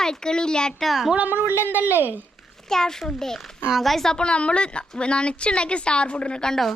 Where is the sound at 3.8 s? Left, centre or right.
Centre.